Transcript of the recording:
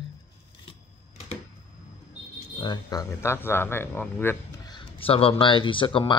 Đây, cả cái tác dán này còn nguyên. Sản phẩm này thì sẽ có mã.